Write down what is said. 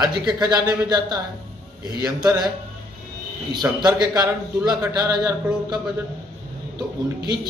राज्य के खजाने में जाता है। यही अंतर है। तो इस अंतर के कारण 2,18,000 करोड़ का बजट। तो उनकी।